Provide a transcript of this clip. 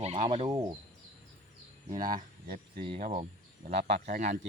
ผมเอามาดู นี่นะ FC ครับผมเวลาปักใช้งานจริง